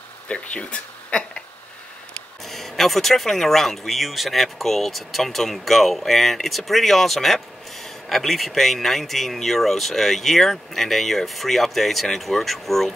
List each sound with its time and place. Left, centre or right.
0.3 s speech: left
2.4 s speech: centre